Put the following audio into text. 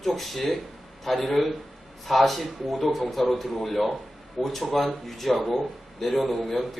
쪽씩 다리를 45도 경사로 들어올려 5초간 유지하고 내려놓으면.